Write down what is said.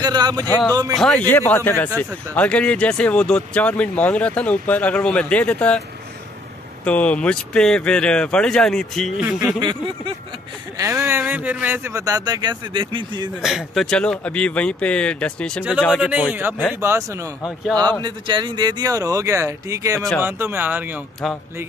अगर आप मुझे 1-2 मिनट। हाँ, ये बात है। वैसे अगर ये जैसे वो 2-4 मिनट मांग रहा था ना ऊपर, अगर वो मैं दे देता तो मुझ पे फिर पड़ जानी थी। फिर मैं ऐसे बताता कैसे देनी थी। तो चलो अभी वहीं पे डेस्टिनेशन पे जाके नहीं, अब मेरी बात सुनो। हाँ, क्या? आपने तो चैलेंज दे दिया और हो गया है, ठीक है। मैं मानता हूँ मैं हार गया हूँ। हाँ। लेकिन।